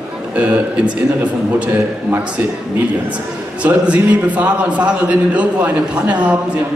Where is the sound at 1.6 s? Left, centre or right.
Right.